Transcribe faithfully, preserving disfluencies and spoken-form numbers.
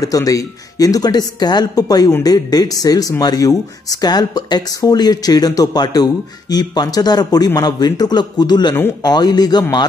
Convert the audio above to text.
పెడుతుంది. ఎందుకంటే స్కాల్ప్ పై ఉండే డెడ్ సెల్స్ మరియు స్కాల్ప్ ఎక్స్ఫోలియేట్ చేయడంతో పాటు ఈ పంచదార పొడి మన వెంట్రుకల కుదుళ్లను ఆయిలీగా మార్.